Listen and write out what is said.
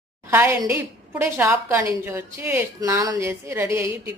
Hi అండి, ఇప్పుడే shop కాడి నుంచి వచ్చి స్నానం చేసి రెడీ అయ్యి.